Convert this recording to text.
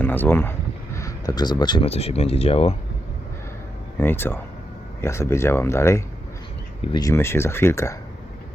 Na złom. Także zobaczymy, co się będzie działo. No i co? Ja sobie działam dalej i widzimy się za chwilkę.